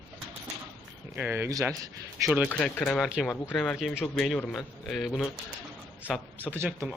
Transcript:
Güzel. Şurada krem erkeğim var. Bu krem erkeğimi çok beğeniyorum ben. Bunu satacaktım.